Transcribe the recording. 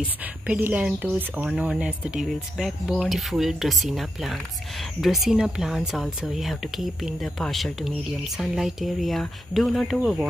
Pedilanthus, or known as the devil's backbone, beautiful Dracaena plants. Dracaena plants also you have to keep in the partial to medium sunlight area. Do not overwater.